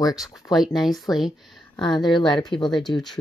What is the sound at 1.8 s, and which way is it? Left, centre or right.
Speech, centre.